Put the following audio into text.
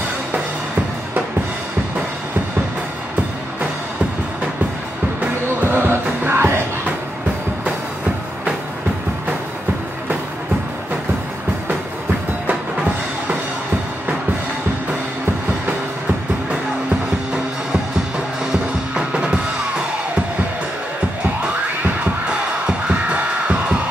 Real tonight.